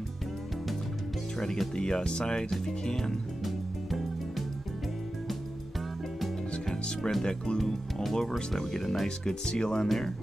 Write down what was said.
Try to get the sides if you can. Just kind of spread that glue all over so that we get a nice good seal on there.